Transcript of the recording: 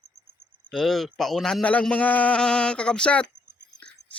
Paunahan na lang, mga kakabsat.